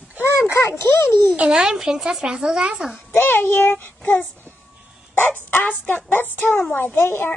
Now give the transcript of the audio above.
I'm Cotton Candy. And I'm Princess Razzle Dazzle. They are here because let's ask them, let's tell them why they are.